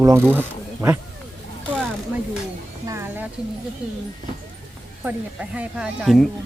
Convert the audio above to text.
ลองดูครับมา ก็มาอยู่นานแล้วทีนี้ก็คือ พอดีไปให้พระอาจารย์ หิน ดู